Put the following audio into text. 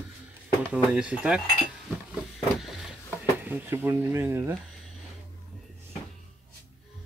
Вот она, если так. Ну, все более-менее, да?